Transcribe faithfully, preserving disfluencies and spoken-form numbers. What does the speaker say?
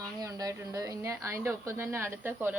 മാങ്ങ ഉണ്ടായിട്ടുണ്ട്. പിന്നെ അതിന്റെ ഒപ്പം തന്നെ അടുത്ത കൊല.